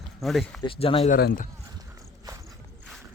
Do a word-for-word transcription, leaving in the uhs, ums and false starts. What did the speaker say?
ನೋಡಿ ಎಷ್ಟು ಜನ ಇದ್ದಾರೆ ಅಂತ.